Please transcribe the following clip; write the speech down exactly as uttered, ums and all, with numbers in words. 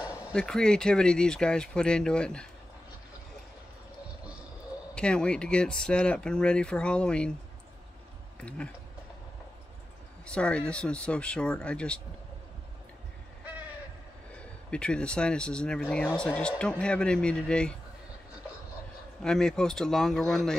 The creativity these guys put into it. Can't wait to get set up and ready for Halloween. Sorry, this one's so short. I just, between the sinuses and everything else, I just don't have it in me today. I may post a longer one later.